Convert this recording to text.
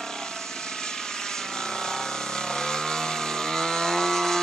(no speech)